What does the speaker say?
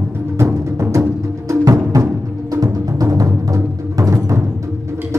(no speech)